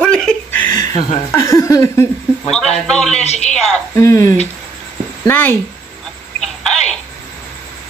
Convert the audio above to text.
Uli. Murag knowledge iyan. Nay. Ay!